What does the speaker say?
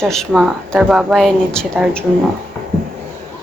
চশমা তার বাবা এনেছে তার জন্য।